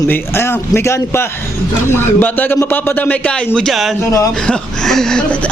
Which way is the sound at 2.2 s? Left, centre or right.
Left.